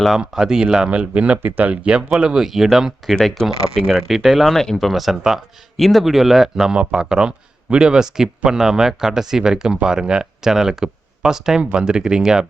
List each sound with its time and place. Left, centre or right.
0.2 s speech: centre
0.9 s speech: right
2.4 s speech: centre
3.1 s speech: centre
3.4 s speech: centre
4.5 s speech: centre
4.8 s speech: centre
6.7 s speech: centre
11.6 s speech: right